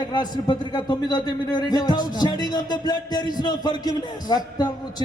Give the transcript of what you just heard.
రాసిన పత్రిక 9వ అధ్యాయం 22వ వచనం. Without shedding of the blood, there is no forgiveness. రక్తము.